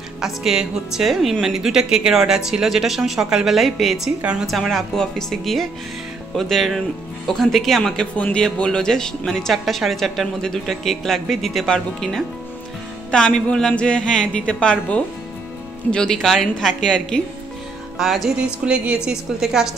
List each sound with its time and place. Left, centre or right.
0.2 s a woman's voice: centre
17.9 s a woman's voice: centre
18.4 s speech: centre
19.0 s speech: centre